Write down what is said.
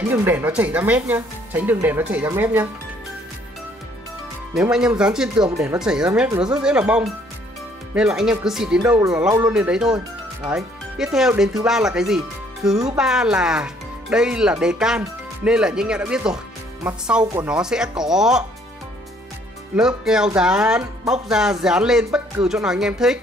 Tránh đừng để nó chảy ra mép nhá, tránh đừng để nó chảy ra mép nhá. Nếu mà anh em dán trên tường để nó chảy ra mép thì nó rất dễ là bong. Nên là anh em cứ xịt đến đâu là lau luôn đến đấy thôi. Đấy. Tiếp theo đến thứ ba là cái gì? Thứ ba là đây là đề can, nên là như anh em đã biết rồi, mặt sau của nó sẽ có lớp keo dán, bóc ra dán lên bất cứ chỗ nào anh em thích.